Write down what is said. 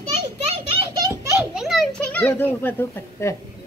டேய் டேய் டேய் டேய் டேய், எங்க வந்துச்சு, எங்க? தோ, தோ, பாரு, தோ, பாரு.